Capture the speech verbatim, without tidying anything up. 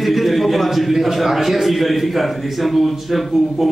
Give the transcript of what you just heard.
Decât populație. Deci acest... Verificate, de exemplu, cel cu